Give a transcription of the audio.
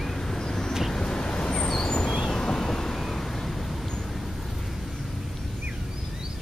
(no speech)